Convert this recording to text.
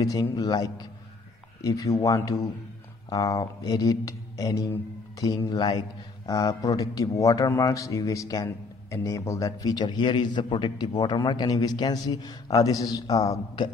Everything, like if you want to edit anything like protective watermarks, you guys can enable that feature. Here is the protective watermark, and you guys can see this is